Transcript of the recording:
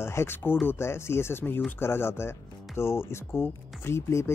Hex code होता है, CSS में यूज़ करा जाता है। तो इसको फ्री प्ले पे।